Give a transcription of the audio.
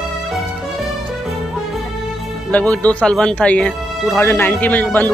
लगभग 2 साल बंद था ये, 2019 में बंद।